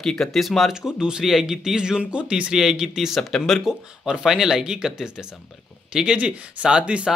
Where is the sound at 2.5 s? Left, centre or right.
Centre.